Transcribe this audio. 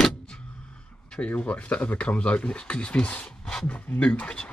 Tell you what, if that ever comes open, it's because it's been nuked.